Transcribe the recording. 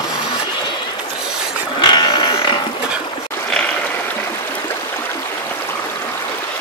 (no speech)